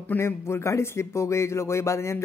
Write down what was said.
अपने गाड़ी स्लिप हो गई, चलो कोई बात नहीं, हम।